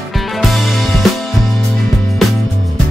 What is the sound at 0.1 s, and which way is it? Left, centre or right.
Music, centre.